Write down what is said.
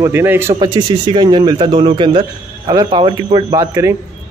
होती है ना, 125 सीसी का इंजन मिलता है दोनों के अंदर। अगर पावर की बात करें।